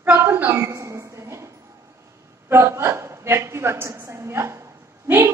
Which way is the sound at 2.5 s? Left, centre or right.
Right.